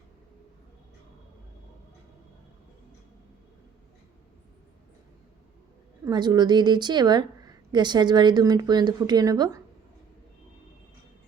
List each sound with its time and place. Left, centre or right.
6.1 s a woman's voice: centre